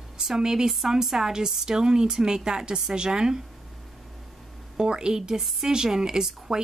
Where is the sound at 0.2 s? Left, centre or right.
Centre.